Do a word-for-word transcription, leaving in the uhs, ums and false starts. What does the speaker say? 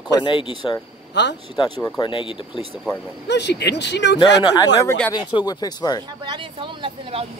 Carnegie, sir. Huh? She thought you were Carnegie, the police department. No, she didn't. She knew exactly No, no, I never got into it with Pittsburgh. Yeah, but I didn't tell him nothing about you.